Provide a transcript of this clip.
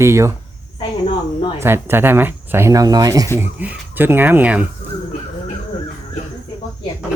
ดีอยู่ ใส่ให้น้องหน่อย ใส่ได้ไหมใส่ให้น้องน้อย ชุดงามงาม สิบ่เกลียด